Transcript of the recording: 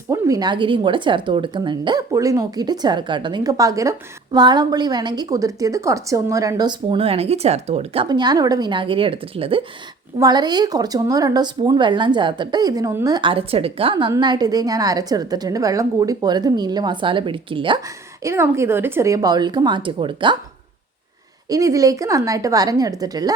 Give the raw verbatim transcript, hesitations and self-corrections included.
Spoon വിനാഗിരിയും കൂടെ ചേർത്ത് കൊടുക്കുന്നുണ്ട്. പുളി നോക്കിയിട്ട് ചേർക്കാം കേട്ടോ. നിങ്ങൾക്ക് പകരം വാളംപുളി വേണമെങ്കിൽ കുതിർത്തിയത് കുറച്ച് ഒന്നോ രണ്ടോ സ്പൂൺ വേണമെങ്കിൽ ചേർത്ത് കൊടുക്കുക. അപ്പോൾ ഞാനിവിടെ വിനാഗിരി എടുത്തിട്ടുള്ളത്. വളരെ കുറച്ച് ഒന്നോ രണ്ടോ സ്പൂൺ വെള്ളം ചേർത്തിട്ട് ഇതിനൊന്ന് അരച്ചെടുക്കുക. നന്നായിട്ട് ഇത് ഞാൻ അരച്ചെടുത്തിട്ടുണ്ട്. വെള്ളം കൂടി പോരത്, മീനിൽ മസാല പിടിക്കില്ല. ഇനി നമുക്കിതൊരു ചെറിയ ബൗളിലേക്ക് മാറ്റി കൊടുക്കാം. ഇനി ഇതിലേക്ക് നന്നായിട്ട് വരഞ്ഞെടുത്തിട്ടുള്ള